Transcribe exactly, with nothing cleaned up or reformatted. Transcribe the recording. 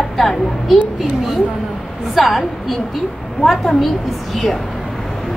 Tana. Inti means sun, Inti. Wata means is year.